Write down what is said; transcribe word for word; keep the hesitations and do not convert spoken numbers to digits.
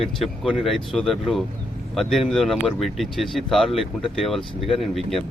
మీరు చెప్పుకొని రైతు సోదరులు పద్దెనిమిదో నంబర్ పెట్టించేసి తారు లేకుండా తేవాల్సిందిగా నేను విజ్ఞప్తి.